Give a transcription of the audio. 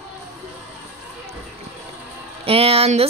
And this